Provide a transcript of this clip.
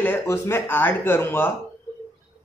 है उसमें ऐड करूंगा।